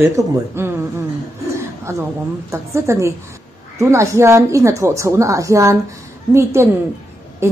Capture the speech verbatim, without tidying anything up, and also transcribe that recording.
Ve tawp mai. Um um a lawmawm tak zet a ni. Tunah hian i hnathawh chhohna ah hian miten.